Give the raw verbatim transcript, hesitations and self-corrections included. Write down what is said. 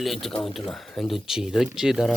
ধরছি ধরছি, দাঁড়া।